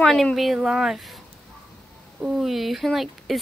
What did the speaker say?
One in real life. Ooh, you can like, is